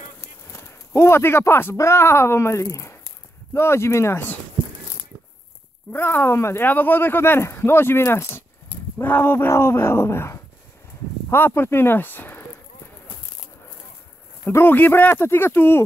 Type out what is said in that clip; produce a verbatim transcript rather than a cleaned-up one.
Uvati ga pas, bravo mali. Dođi mi nas. Bravo mali, evo ga odmah kod mene, dođi mi nas. Bravo, bravo, bravo, bravo. Aport mi nas. Drugi bre, eto ti ga tu.